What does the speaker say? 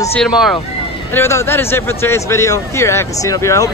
See you tomorrow. Anyway, though, that is it for today's video here at Casino Beer. I hope